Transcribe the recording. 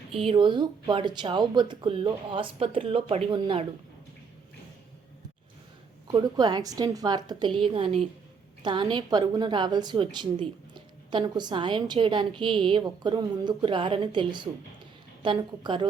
ఈరోజు వాడు చావు బతుకుల్లో ఆస్పత్రిలో పడి వున్నాడు. కొడుకు యాక్సిడెంట్ వార్త తెలియగానే తానే పరుగున రావలసి వచ్చింది. తనకు సాయం చేయడానికి ఏ ఒక్కరూ ముందుకు రారని తెలుసు. తనకు.